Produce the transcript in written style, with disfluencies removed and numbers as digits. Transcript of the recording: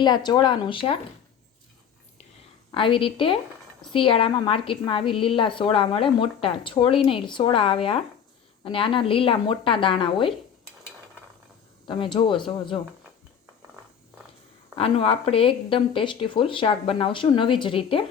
લીલા ચોળાનું શાક. આવી રીતે શિયાળામાં માર્કેટમાં આવી લીલા સોળા મળે, મોટા છોડીને સોળા આવે આ, અને આના લીલા મોટા દાણા હોય. તમે જોવો છો, જો આનું આપણે એકદમ ટેસ્ટીફુલ શાક બનાવશું નવી જ રીતે.